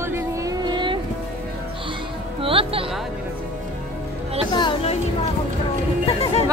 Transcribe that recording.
In here. Wala pa, wala, hindi makakontrol.